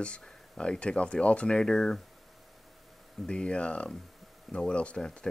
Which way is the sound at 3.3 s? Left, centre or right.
Centre.